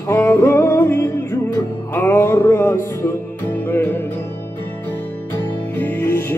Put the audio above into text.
사랑인 줄 알았었네. 이제.